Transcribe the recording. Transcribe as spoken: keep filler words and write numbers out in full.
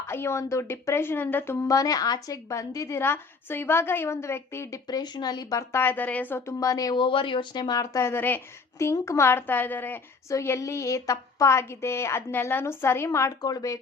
ಈ ಒಂದು ಡಿಪ್ರೆಷನ್ ಇಂದ ತುಂಬಾನೇ ಆಚೆಗೆ ಬಂದಿದ್ದೀರಾ. ಸೊ ಇವಾಗ ಈ ಒಂದು ವ್ಯಕ್ತಿ ಡಿಪ್ರೆಷನ್ ಅಲ್ಲಿ ಬರ್ತಾ ಇದ್ದಾರೆ. ಸೊ ತುಂಬಾನೇ ಓವರ್ ಯೋಚನೆ ಮಾಡ್ತಾ ಇದ್ದಾರೆ, ಥಿಂಕ್ ಮಾಡ್ತಾ ಇದ್ದಾರೆ. ಸೊ ಎಲ್ಲಿ ತಪ್ಪಾಗಿದೆ ಅದನ್ನೆಲ್ಲಾನು ಸರಿ ಮಾಡ್ಕೊಳ್ಬೇಕು.